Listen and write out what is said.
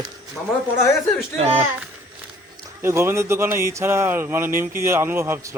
মামার পড়া হয়ে গেছে বৃষ্টি? এই গোবিন্দের দোকানে ই ছাড়া মানে নিমকি দিয়ে আনবো ভাবছিলাম।